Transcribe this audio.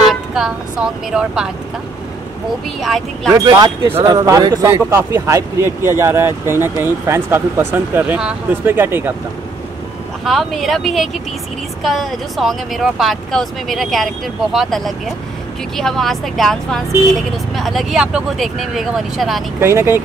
पार्थ का सॉन्ग मेरा और पार्थ का, वो भी I think Parth के सॉन्ग को काफ़ी हाइप क्रिएट किया जा रहा है, कहीं ना कहीं फैंस काफ़ी पसंद कर रहे हैं, तो इस पर क्या टेक आपका? हाँ, मेरा भी है कि टी सीरीज़ का जो सॉन्ग है मेरा और पार्थ का, उसमें मेरा कैरेक्टर बहुत अलग है, क्योंकि हम आज तक डांस वांस किए, लेकिन उसमें अलग ही आप लोगों को देखने मिलेगा मनीषा रानी का। कहीं ना कहीं।